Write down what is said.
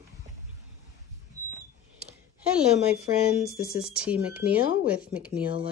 Hello, my friends. This is T. McNeil with McNeil.